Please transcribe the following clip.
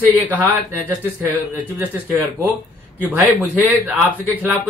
ये कहा chief justice Khehar को कि भाई मुझे आपके खिलाफ।